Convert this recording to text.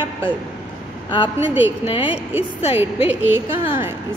Apple. आपने देखना है इस साइड पे ए कहाँ है।